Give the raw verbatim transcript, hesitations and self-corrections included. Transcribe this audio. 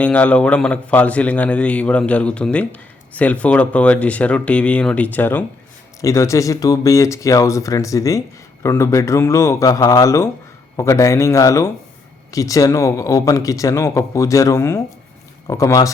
హాల్లో కూడా మనకు ఫాల్ సీలింగ్ అనేది ఇవ్వడం జరుగుతుంది. సెల్ఫ్ కూడా ప్రొవైడ్ చేశారు. టీవీ యూనిట్ ఇచ్చారు. ఇది వచ్చేసి two BHK house friends. ఇది రెండు బెడ్రూమ్లు, ఒక హాలు, ఒక dining hall, kitchen, open kitchen, ఒక పూజ రూము, ఒక మాస్టర్.